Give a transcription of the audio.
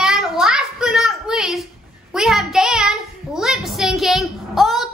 And last but not least, we have Dan lip syncing Old.